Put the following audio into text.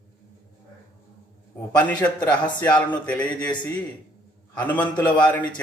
ఉపనిషత్ రహస్యాలను తెలియజేసి హనుమంతుల వారిని.